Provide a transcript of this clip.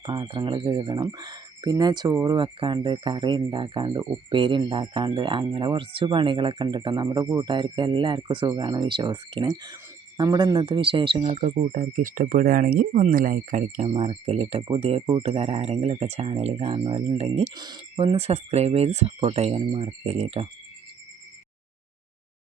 പാത്രങ്ങൾ കഴുകണം. പിന്നെ ചോറ് വെക്കാണ്ട്, കറി ഉണ്ടാക്കാണ്ട്, ഉപ്പേരി ഉണ്ടാക്കാണ്ട്, അങ്ങനെ കുറച്ച് പണികളൊക്കെ ഉണ്ട് കേട്ടോ. നമ്മുടെ കൂട്ടുകാർക്ക് എല്ലാവർക്കും സുഖമാണ് വിശ്വസിക്കണേ. നമ്മുടെ ഇന്നത്തെ വിശേഷങ്ങളൊക്കെ കൂട്ടുകാർക്ക് ഇഷ്ടപ്പെടുകയാണെങ്കിൽ ഒന്ന് ലൈക്ക് അടിക്കാൻ മറക്കില്ല കേട്ടോ. പുതിയ കൂട്ടുകാരാരെങ്കിലുമൊക്കെ ചാനൽ കാണുന്നവരുണ്ടെങ്കിൽ ഒന്ന് സബ്സ്ക്രൈബ് ചെയ്ത് സപ്പോർട്ട് ചെയ്യാനും മറക്കില്ല കേട്ടോ.